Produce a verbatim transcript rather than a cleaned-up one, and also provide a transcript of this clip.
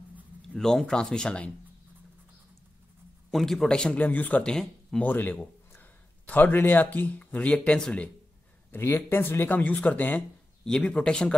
Long transmission line, उनकी protection के लिए हम यूज करते हैं मोहर रिले को। थर्ड रिले है आपकी reactance relay. Reactance relay का हम यूज करते हैं, ये भी प्रोटेक्शन।